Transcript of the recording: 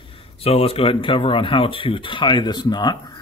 So let's go ahead and cover on how to tie this knot.